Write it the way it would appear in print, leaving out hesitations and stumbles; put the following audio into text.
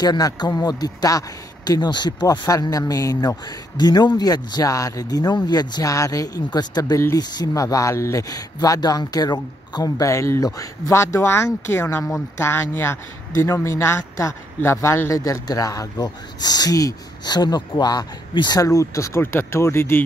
Che è una comodità che non si può farne a meno di non viaggiare, di non viaggiare in questa bellissima valle. Vado anche a Roccobello, vado anche a una montagna denominata la Valle del Drago. Sì, sono qua. Vi saluto, ascoltatori di.